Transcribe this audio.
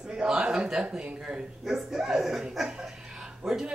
Well, I'm definitely encouraged. That's good. Definitely. We're doing.